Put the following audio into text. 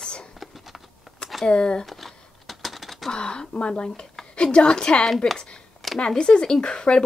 Mind blank. Dark tan bricks. Man, this is incredible.